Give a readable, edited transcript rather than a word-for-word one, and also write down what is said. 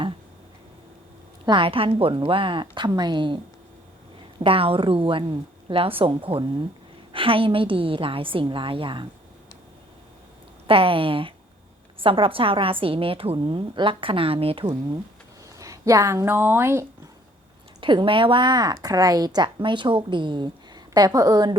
หลายท่านบ่นว่าทำไม ดาวรวนแล้วส่งผล ให้ไม่ดีหลายสิ่งหลายอย่าง แต่ สำหรับชาวราศีเมถุน ลัคนาเมถุน อย่างน้อย ถึงแม้ว่าใครจะไม่โชคดี แต่เผอิญ